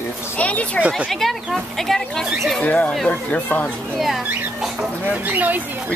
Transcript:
And a turtle. I got a cockatoo. Yeah, they're fun. Yeah. And then They're noisy. We